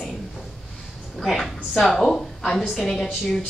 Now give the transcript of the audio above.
Okay, so I'm just gonna get you